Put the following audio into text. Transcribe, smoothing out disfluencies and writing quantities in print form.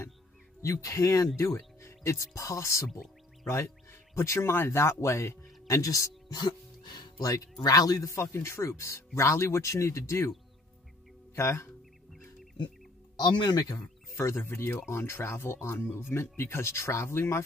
You can do it. It's possible, right? Put your mind that way and just like rally the fucking troops. Rally what you need to do. Okay? I'm going to make a further video on travel, on movement, because traveling, my